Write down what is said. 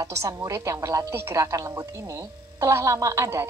Ratusan murid yang berlatih gerakan lembut ini telah lama ada.